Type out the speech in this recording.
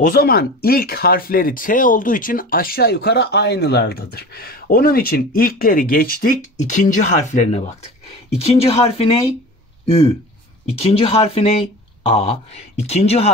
O zaman ilk harfleri T olduğu için aşağı yukarı aynılardadır. Onun için ilkleri geçtik, ikinci harflerine baktık. İkinci harfi ne? Ü. İkinci harfi ne? A. İkinci